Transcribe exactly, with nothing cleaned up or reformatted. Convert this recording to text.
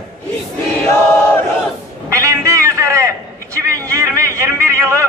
İstiyoruz. Bilindiği üzere iki bin yirmi yirmi bir yılı.